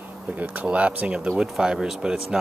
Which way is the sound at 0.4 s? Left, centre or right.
Centre.